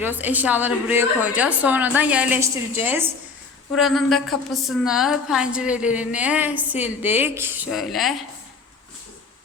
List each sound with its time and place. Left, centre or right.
0.0 s a woman's voice: centre